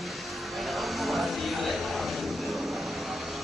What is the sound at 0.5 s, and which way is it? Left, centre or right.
Vehicle, centre.